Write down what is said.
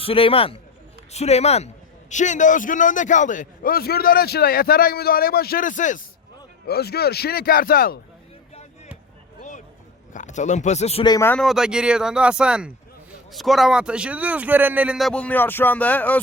Süleyman. Süleyman. Şimdi Özgür'ün önünde kaldı. Özgür dar açıda yatarak müdahale başarısız. Özgür şimdi Kartal. Kartal'ın pası Süleyman, o da geriye döndü Hasan. Skor avantajı Düzgören'in elinde bulunuyor şu anda.